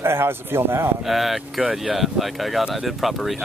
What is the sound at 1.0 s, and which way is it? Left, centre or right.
Speech, centre.